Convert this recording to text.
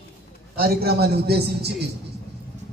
కార్యక్రమాన్ని ఉద్దేశించి.